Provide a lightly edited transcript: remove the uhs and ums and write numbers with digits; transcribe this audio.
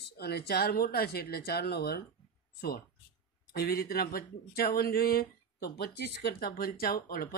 અને 4 મોટા છે એટલે 4નો વર્ગ 16. એવી રીતના 55 જોઈએ તો 25 કરતાં 55.